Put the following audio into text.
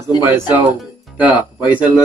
വയസ്സാവും ട്ടാ. പൈസ.